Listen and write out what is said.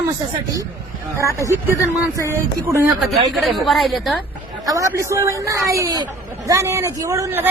समस्यासाठी. तर आता इतके जण माणसं हे तिकडून येतात, तिकडे उभं राहिले, तर अहो आपली सोय होईल ना आई जाण्या येण्याची वळून.